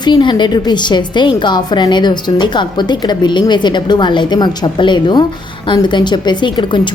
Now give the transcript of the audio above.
1500 rupees చేస్తే ఇంకా offer అనేది వస్తుంది. కాకపోతే ఇక్కడ బిల్లింగ్ వేసేటప్పుడు వాళ్ళైతే మాకు చెప్పలేదు, అందుకని చెప్పేసి ఇక్కడ కొంచెం.